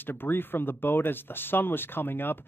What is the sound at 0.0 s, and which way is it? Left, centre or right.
Speech, left.